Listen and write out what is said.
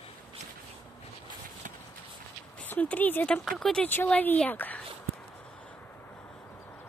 Смотрите, там какой-то человек.